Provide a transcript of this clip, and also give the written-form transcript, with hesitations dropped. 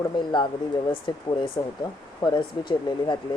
मिलला अगदी व्यवस्थित पुरेसं होतं. फरसबी चिरलेली घातली.